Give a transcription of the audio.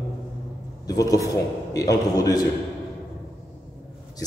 De votre front et entre vos deux yeux. C'est